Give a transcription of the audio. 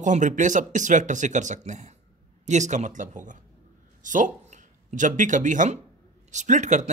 को हम रिप्लेस अब इस वेक्टर से कर सकते हैं, ये इसका मतलब होगा। सो जब भी कभी हम स्प्लिट करते